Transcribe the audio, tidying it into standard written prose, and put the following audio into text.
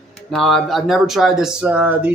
Now, I've never tried this these